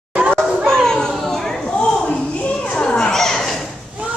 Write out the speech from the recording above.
Oh, yeah.